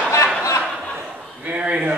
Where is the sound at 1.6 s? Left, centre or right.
Right.